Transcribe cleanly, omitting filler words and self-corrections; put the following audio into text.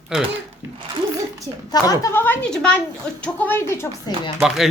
Evet. Mızıkçı. Tamam. Tamam anneciğim, ben Çokobar'ı da çok seviyorum. Bak.